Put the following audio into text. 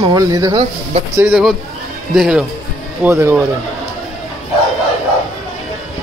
माहौल नहीं देखा, बच्चे भी देखो, देख लो, वो देखो, वो।